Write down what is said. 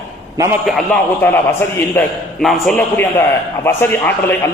நமக்கு அல்லாஹ் தாலா வசதி, இந்த நாம் சொல்லக்கூடிய அந்த வசதி ஆற்றலை.